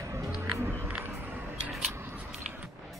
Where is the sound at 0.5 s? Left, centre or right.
Right.